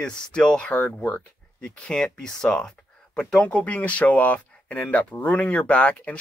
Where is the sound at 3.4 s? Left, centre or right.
Left.